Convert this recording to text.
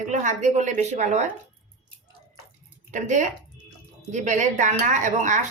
এগুলো হাত দিয়ে করলে বেশি ভালো হয়। এটার মধ্যে যে বেলের দানা এবং আঁশ।